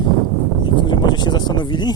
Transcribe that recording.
Niektórzy może się zastanowili.